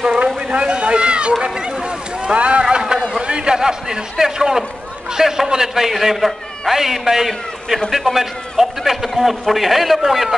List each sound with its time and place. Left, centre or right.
0.5 s cat: right
2.3 s speech: right
2.6 s a sound: right
3.5 s a man's voice: right